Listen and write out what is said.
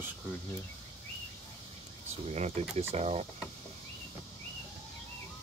Screw here. So we're gonna take this out.